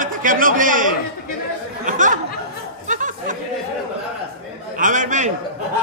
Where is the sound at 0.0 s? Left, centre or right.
Right.